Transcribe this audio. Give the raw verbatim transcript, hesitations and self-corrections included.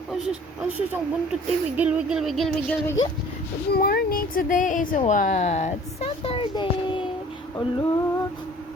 Asus, asus, ang buntot eh. Wiggle, wiggle, wiggle, wiggle, wiggle. Good morning. Today is what? Saturday. Oh, look.